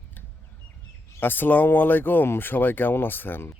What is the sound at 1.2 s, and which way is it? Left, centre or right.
Speech, left.